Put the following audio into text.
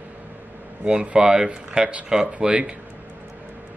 1/5 hex cut flake.